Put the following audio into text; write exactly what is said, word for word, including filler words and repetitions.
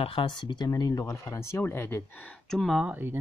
خاص بتمارين اللغة الفرنسية والأعداد. ثم إذا.